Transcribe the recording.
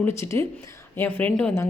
குளிச்சுட்டு என் ஃப்ரெண்டு வந்தாங்க.